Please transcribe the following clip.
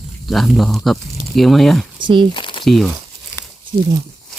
สามดอกครับ เกี่ยวไหมยาย สี่ สี่บ่ สี่ดอก